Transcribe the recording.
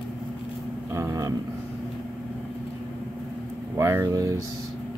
Wireless.